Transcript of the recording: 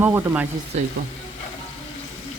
먹어도 맛있어 이거.